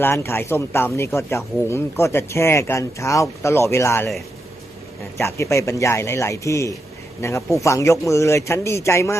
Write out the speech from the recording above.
ร้านขายส้มตำนี่ก็จะหุงก็จะแช่กันเช้าตลอดเวลาเลย จากที่ไปบรรยายหลาย ๆ ที่นะครับ ผู้ฟังยกมือเลยฉันดีใจมาก